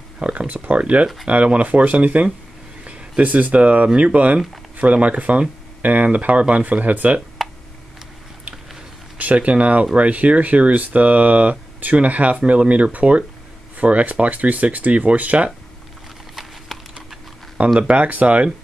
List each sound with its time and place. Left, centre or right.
0.2 s speech: right
7.4 s a sound: centre
9.2 s speech: right
16.7 s typing: centre
17.7 s speech: right